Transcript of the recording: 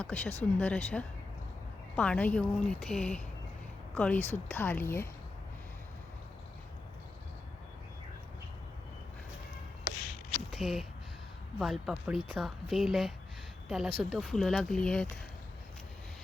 कशा सुंदर अशा पानं येऊन इथे कळीसुद्धा आली आहे. इथे वालपापडीचा वेल आहे, त्यालासुद्धा फुलं लागली आहेत.